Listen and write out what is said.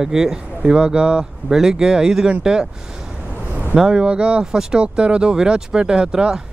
ಇವಾಗ ಬೆಳಿಗ್ಗೆ 5 ಗಂಟೆ. ನಾವಿವಾಗ ಫಸ್ಟ್ ಹೋಗ್ತಾ ಇರೋದು ವಿರಾಜಪೇಟೆ ಹತ್ರ.